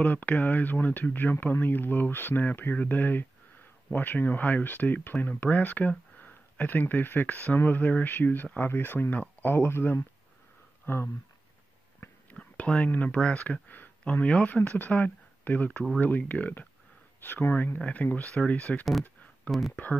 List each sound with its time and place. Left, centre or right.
0.0 s speech: left
12.0 s whispering: left
12.9 s speech: left
17.7 s speech: left